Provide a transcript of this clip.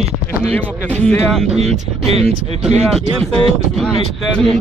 Esperemos que así sea y que el Geas no sea un hater.